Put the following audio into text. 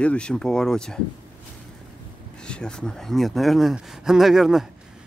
Следующем повороте. Сейчас, нет, наверное.